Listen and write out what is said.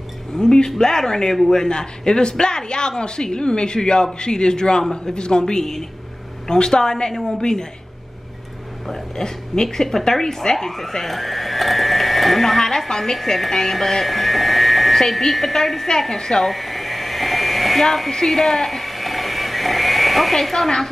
Be splattering everywhere now. If it's splatter, y'all gonna see. Let me make sure y'all can see this drama, if it's gonna be any. Don't start nothing, it won't be nothing. But let's mix it for 30 seconds, it says. I don't know how that's gonna mix everything, but say beat for 30 seconds, so y'all can see that. Okay, so now.